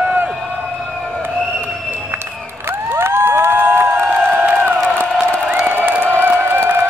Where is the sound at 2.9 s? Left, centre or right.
Right.